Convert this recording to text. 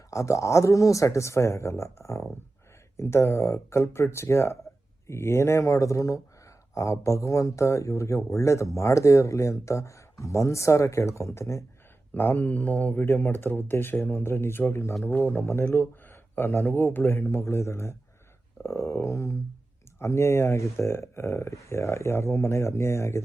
ಅದು ಆದ್ರೂ ಸ್ಯಾಟಿಸ್ಫೈ ಆಗಲ್ಲ. ಇಂಥ ಕಲ್ಪ್ರಿಟ್ಸ್ಗೆ ಏನೇ ಮಾಡಿದ್ರೂ ಆ ಭಗವಂತ ಇವ್ರಿಗೆ ಒಳ್ಳೇದು ಮಾಡದೇ ಇರಲಿ ಅಂತ ಮನ್ಸಾರ ಕೇಳ್ಕೊತೀನಿ. ನಾನು ವಿಡಿಯೋ ಮಾಡ್ತಿರೋ ಉದ್ದೇಶ ಏನು ಅಂದರೆ, ನಿಜವಾಗ್ಲೂ ನನಗೂ ನಮ್ಮ ಮನೇಲೂ ನನಗೂ ಒಬ್ಬಳು ಹೆಣ್ಮಗಳು ಇದ್ದಾಳೆ. ಅನ್ಯಾಯ ಆಗಿದೆ, ಯಾರೋ ಮನೆಗೆ ಅನ್ಯಾಯ ಆಗಿದೆ.